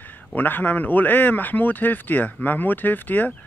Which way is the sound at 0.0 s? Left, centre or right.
Left.